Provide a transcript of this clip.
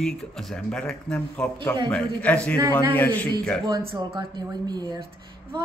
Az emberek nem kaptak meg. Igen, Gyuri, Ezért van ilyen siker. Nehéz így boncolgatni, hogy miért.